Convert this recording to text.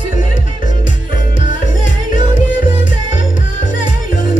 Ale jŏ niy bydã, ale jŏ